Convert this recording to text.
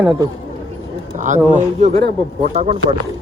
હતું. આજ હું ગયો ઘરે, પણ ફોટા કોણ પડશે?